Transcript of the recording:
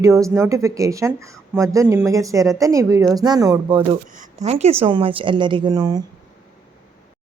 Videos notification ಮೊದಲು ನಿಮಗೆ ಸೇರುತ್ತೆ, ನೀವು ವೀಡಿಯೋಸ್ನ ನೋಡ್ಬೋದು. Thank you so much ಎಲ್ಲರಿಗೂ.